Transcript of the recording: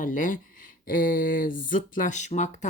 zıtlaşmaktan.